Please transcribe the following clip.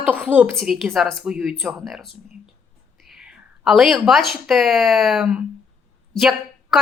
Хлопців, які зараз воюють, цього не розуміють. Але, як бачите, яка